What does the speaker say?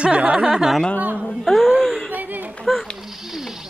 Sidéral, nana.